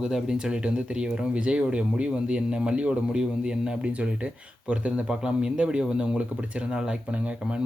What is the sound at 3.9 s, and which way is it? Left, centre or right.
Speech, right.